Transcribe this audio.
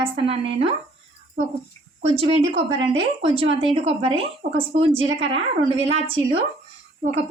వేస్తున్నాను నేను. కొంచెం ఎండు కొబ్బరి అండి, కొంచెం అంత ఎండు కొబ్బరి, ఒక స్పూన్ జీలకర్ర, 2 ఇలాచీలు, ఒక